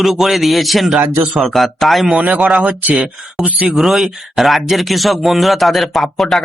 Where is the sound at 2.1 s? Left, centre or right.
Right.